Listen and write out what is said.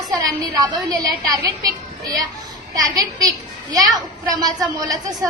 सरांनी राबवलेल्या टार्गेट पिक या उपक्रमाचा मोलाचा.